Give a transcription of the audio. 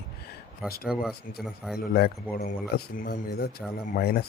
First half ఆశించిన స్థాయిలో లేకపోవడం వల్ల సినిమా మీద చాలా మైనస్.